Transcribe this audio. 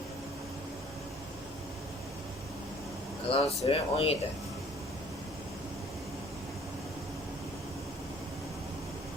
Kalan süre 17.